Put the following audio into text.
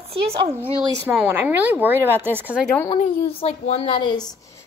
Let's use a really small one. I'm really worried about this because I don't want to use like one that is